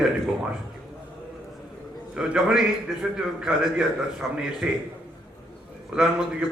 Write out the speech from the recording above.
বোমা এসেছে। তো যখনই দেশনেত্রী খালেদা জিয়া তার সামনে এসে প্রধানমন্ত্রীকে।